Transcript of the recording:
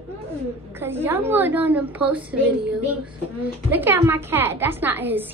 Cause Young Boy don't post videos. Look at my cat. That's not his.